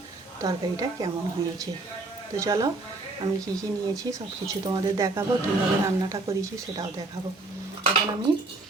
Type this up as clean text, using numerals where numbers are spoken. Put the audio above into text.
তরকারিটা কেমন হয়েছে। তো চলো, আমি কী কী নিয়েছি সব কিছু তোমাদের দেখাবো, কীভাবে রান্নাটা করেছি সেটাও দেখাবো। এখন আমি